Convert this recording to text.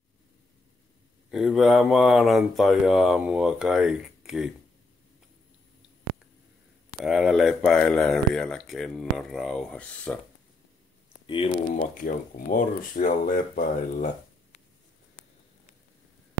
Hyvää maanantai-aamua kaikki. Täällä lepäillään vielä kennon rauhassa. Ilmakin on kuin morsian lepäillä.